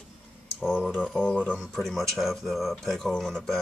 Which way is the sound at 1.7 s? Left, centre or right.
Centre.